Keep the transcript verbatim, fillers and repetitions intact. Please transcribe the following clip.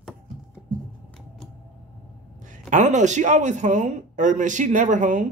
I don't know. Is she always home? Or I mean, she never home?